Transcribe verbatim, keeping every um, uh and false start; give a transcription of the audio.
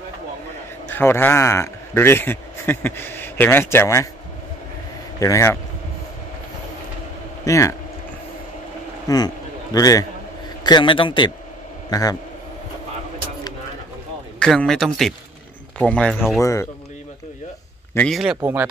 เข้าท่าดูดิ เห็นไหมแจ๋วไหม เห็นไหมครับ เนี่ย อืมดูดิ เครื่องไม่ต้องติด นะครับ เครื่องไม่ต้องติด พวงมาลัย power อย่างนี้เขาเรียกพวงมาลัย